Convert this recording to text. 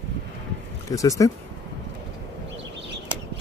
Que es este.